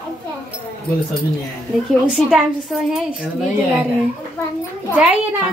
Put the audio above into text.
बोले समझ नहीं आएगा। देखिए उसी टाइम से सोए हैं, इसलिए जगा रहे हैं। जाइए ना।